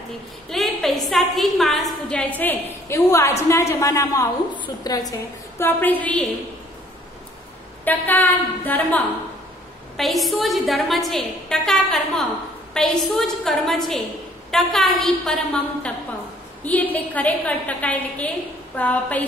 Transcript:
એટલે પૈસાથી જ માણસ પૂજાય છે એવું આજના જમાનામાં આવું સૂત્ર છે. તો આપણે જોઈએ, ટકા ધર્મ, પૈસો જ ધર્મ છે. ટકા કર્મ, પૈસો જ કર્મ છે. ટકા હિ પરમમ તપ. ઈ એટલે ખરેખર, ટકા એટલે કે પૈસા.